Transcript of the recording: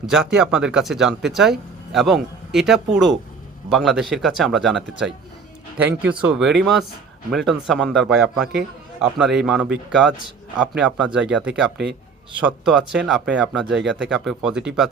জাতি আপনাদের কাছে জানতে চাই এবং এটা পুরো বাংলাদেশের কাছে আমরা জানাতে চাই। Thank you so very much Milton Samandar ভাই, আপনাকে আপনার এই মানবিক কাজ, আপনি আপনার জায়গা থেকে আপনি সত্য আছেন, আপনি আপনার জায়গা থেকে আপনি পজিটিভ।